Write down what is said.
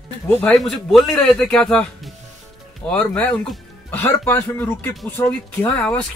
वो भाई मुझे बोल नहीं रहे थे क्या था, और मैं उनको हर 5 मिनट में रुक के पूछ रहा हूँ कि क्या आवाज।